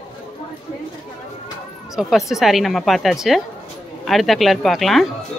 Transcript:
So first saree நம்ம பார்த்தாச்சு. அடுத்த கலர் பார்க்கலாம்.